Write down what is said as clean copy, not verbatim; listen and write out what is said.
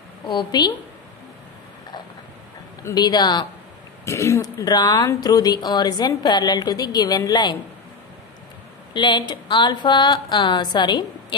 OP be the drawn through the origin parallel to the given line. Let alpha, sorry,